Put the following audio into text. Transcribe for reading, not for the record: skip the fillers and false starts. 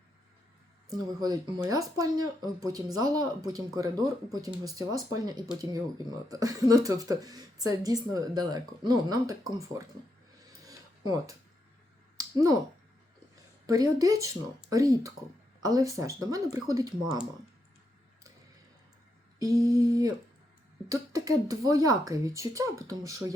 Ну, виходить моя спальня, потім зала, потім коридор, потім гостьова спальня і потім його кімната. Ну, тобто, це дійсно далеко. Ну, нам так комфортно. От. Ну, періодично, рідко, але все ж до мене приходить мама. І тут таке двояке відчуття, тому що